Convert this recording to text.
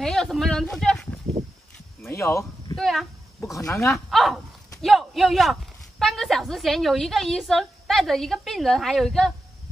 没有什么人出去。没有。对啊。不可能啊！哦，有，半个小时前有一个医生带着一个病人，还有一个。